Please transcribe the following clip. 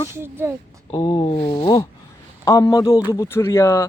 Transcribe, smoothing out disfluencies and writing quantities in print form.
Oo, amma doldu bu tır ya.